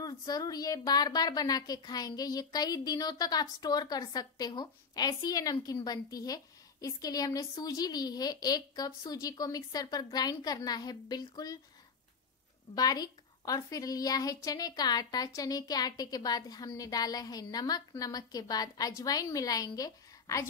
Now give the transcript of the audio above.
जरूर ये बार बार बना के खाएंगे। ये कई दिनों तक आप स्टोर कर सकते हो, ऐसी ये नमकीन बनती है। इसके लिए हमने सूजी ली है 1 कप। सूजी को मिक्सर पर ग्राइंड करना है बिल्कुल बारीक। और फिर लिया है चने का आटा। चने के आटे के बाद हमने डाला है नमक। नमक के बाद अजवाइन मिलाएंगे।